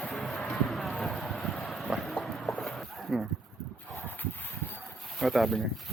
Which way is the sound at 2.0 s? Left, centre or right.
Centre.